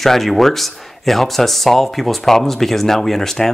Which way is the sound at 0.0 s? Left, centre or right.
Centre.